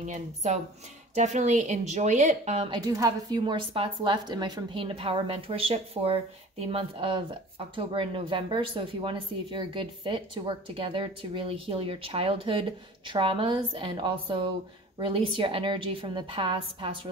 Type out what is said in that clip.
In. So definitely enjoy it. I do have a few more spots left in my From Pain to Power mentorship for the month of October and November. So if you want to see if you're a good fit to work together to really heal your childhood traumas and also release your energy from the past, past